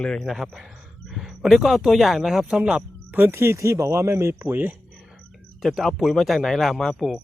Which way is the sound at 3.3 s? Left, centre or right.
Right.